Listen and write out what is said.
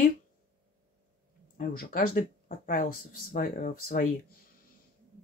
И уже каждый отправился в свои.